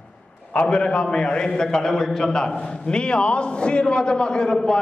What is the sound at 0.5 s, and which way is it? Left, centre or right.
A man's voice, centre.